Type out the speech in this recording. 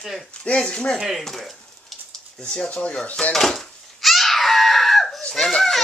Danzy, come here. Teddy bear. Let's see how tall you are. Stand up. Stand up.